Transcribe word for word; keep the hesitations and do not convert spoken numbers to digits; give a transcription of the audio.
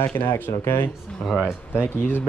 Back in action, okay? All right. Thank you. You just